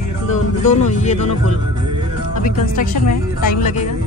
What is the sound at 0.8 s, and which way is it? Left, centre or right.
Music, left.